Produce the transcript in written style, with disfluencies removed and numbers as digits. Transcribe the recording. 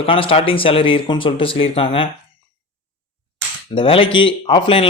Starting salary இருக்கும்னு சொல்லிட்டு சொல்லியிருக்காங்க. இந்த வேலைக்கு ஆஃப்லைனில்.